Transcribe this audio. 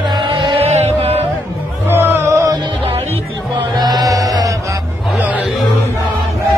Solidarity forever.